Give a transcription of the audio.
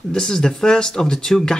This is the first of the two